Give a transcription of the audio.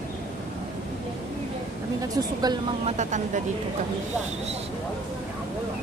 Kami nagsusugal ng mga matatanda dito, guys.